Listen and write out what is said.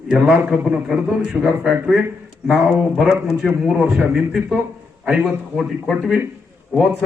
ಎಲ್ಲಾರ ಕಬ್ಬನ್ನು ಕಡಿದು ಶುಗರ್ ಫ್ಯಾಕ್ಟ್ರಿ ನಾವು ಬರಕ್ ಮುಂಚೆ 3 ವರ್ಷ ನಿಂತಿತ್ತು. 50 ಕೋಟಿ ಕೊಟ್ವಿ. ಹೋದ್.